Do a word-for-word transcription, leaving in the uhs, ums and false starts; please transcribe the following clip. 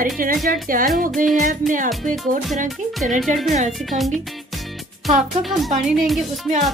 हमारे चना चाट तैयार हो गए हैं। अब मैं आपको एक और तरह की चना चाट बनाना सिखाऊंगी। हाफ कप हम पानी लेंगे, उसमें आप।